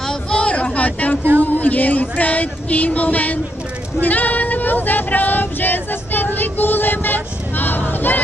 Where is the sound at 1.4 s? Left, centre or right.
Left.